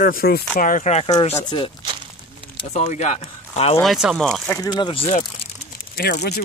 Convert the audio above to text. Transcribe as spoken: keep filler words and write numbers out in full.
Waterproof firecrackers. That's it. That's all we got. I will light something off. I can do another zip. Here, we'll do.